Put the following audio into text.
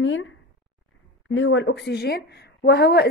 اللي هو الأكسجين، وهواء.